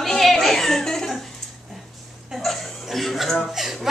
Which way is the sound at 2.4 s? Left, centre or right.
Centre.